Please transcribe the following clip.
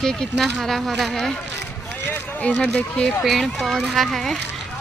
ये कितना हरा हरा है। इधर देखिए पेड़ पौधा है।